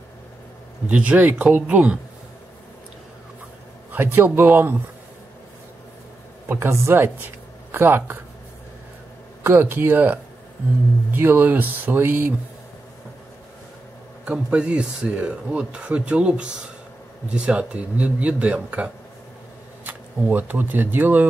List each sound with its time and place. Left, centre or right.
0.8 s speech: centre
3.9 s speech: right
6.5 s speech: right
9.4 s speech: right
14.2 s speech: centre